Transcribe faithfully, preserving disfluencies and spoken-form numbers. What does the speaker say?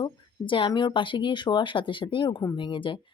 যে আমি ওর পাশে গিয়ে শোয়ার সাথে সাথেই ওর ঘুম ভেঙে যায়।